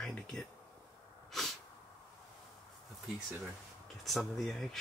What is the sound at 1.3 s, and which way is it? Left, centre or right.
Sneeze, centre.